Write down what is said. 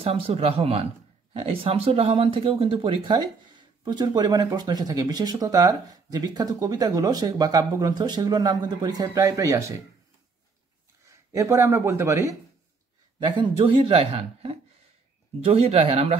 শামসুর রাহমান। হ্যাঁ, এই শামসুর রাহমান থেকেও কিন্তু পরীক্ষায় প্রচুর পরিমাণে প্রশ্ন এসে থাকে। বিশেষত তার যে বিখ্যাত কবিতাগুলো বা কাব্যগ্রন্থ, সেগুলোর নাম কিন্তু পরীক্ষায় প্রায় প্রায় আসে। এরপরে আমরা বলতে পারি, দেখেন জহির রায়হান। হ্যাঁ, জহির রায়হান আমরা